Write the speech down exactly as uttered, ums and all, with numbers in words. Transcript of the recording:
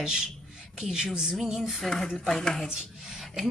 كيجيو زوينين في هاد البايله هادي.